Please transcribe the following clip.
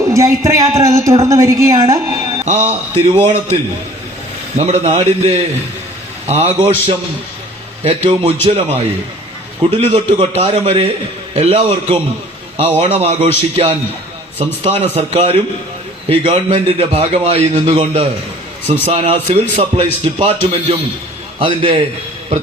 ജൈത്രയാത്ര അത് തുടർന്ന് വരികയാണ്. ആ തിരുവോണത്തിൽ നമ്മുടെ നാടിന്റെ ആഘോഷം ഏറ്റവും ഉജ്ജ്വലമായി കുടിലു തൊട്ട് കൊട്ടാരം വരെ എല്ലാവർക്കും ആ ഓണം ആഘോഷിക്കാൻ സംസ്ഥാന സർക്കാരും ഈ ഗവൺമെന്റിന്റെ ഭാഗമായി നിന്നുകൊണ്ട് സംസ്ഥാന സിവിൽ സപ്ലൈസ് ഡിപ്പാർട്ട്മെന്റും അതിന്റെ.